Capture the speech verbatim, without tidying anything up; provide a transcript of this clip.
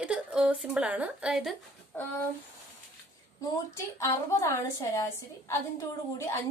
ഇത് സിമ്പിളാണ്. അതായത് നൂറ്റി അറുപതാണ് ശരാശരി, അതിന്റെ കൂടി.